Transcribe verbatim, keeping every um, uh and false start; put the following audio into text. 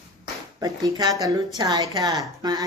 ไปกินข้าวกับลูกชายค่ะ มา.